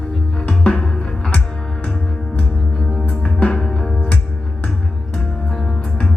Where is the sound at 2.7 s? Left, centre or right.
Centre.